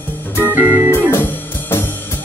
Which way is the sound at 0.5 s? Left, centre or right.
Right.